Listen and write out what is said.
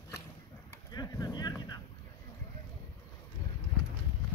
Biar kita, biar kita.